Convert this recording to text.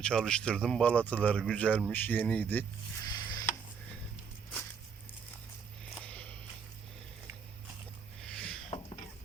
Çalıştırdım. Balataları güzelmiş, yeniydi.